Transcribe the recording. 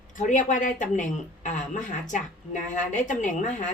เขาเรียกว่าได้ตำแหน่งมหาจักรนะคะได้ตำแหน่งมหา